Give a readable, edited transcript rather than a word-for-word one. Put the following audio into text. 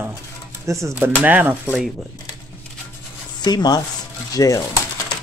This is banana flavored sea moss gel.